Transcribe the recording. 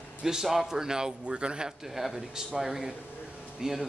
This offer now, we're going to have to have it expiring at the end of